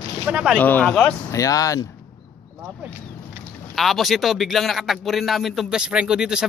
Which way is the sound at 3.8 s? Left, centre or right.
Centre.